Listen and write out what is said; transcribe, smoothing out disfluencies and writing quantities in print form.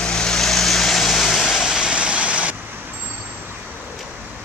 (no speech)